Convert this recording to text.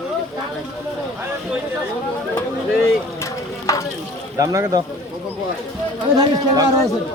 দাম নাকে দাও।